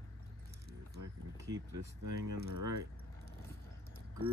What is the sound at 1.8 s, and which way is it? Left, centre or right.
Speech, right.